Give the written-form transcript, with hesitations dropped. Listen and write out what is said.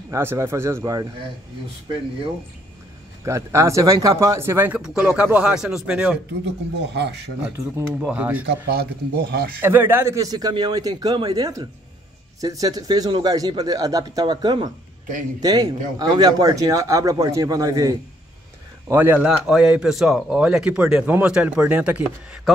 Ah, você vai fazer as guardas. É, e os pneus. Ah, você vai encapar, você vai colocar borracha nos pneus? Vai ser tudo com borracha, né? Ah, tudo com borracha. Tudo encapado com borracha. É verdade que esse caminhão aí tem cama aí dentro? Você fez um lugarzinho para adaptar a cama? Tem. Tem? Vamos ver a portinha, abre a portinha para nós ver aí. Olha lá, olha aí, pessoal, olha aqui por dentro. Vamos mostrar ele por dentro aqui.